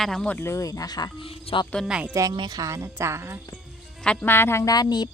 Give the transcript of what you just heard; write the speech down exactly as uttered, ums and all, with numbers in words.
ทั้งหมดเลยนะคะ ชอบต้นไหนแจ้งแม่ค้านะจ๊ะ ถัดมาทางด้านนี้